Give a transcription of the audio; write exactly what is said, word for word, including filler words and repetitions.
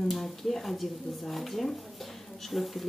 Ноги, один сзади. Шлепки для